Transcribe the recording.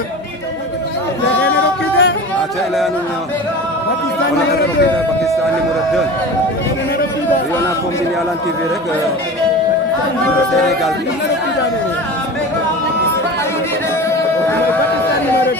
Aca i leya nuun o lakas a rokiida, Batista numéro 2. Yona fo mbin Yalane TV rek terrain Gaal Gui.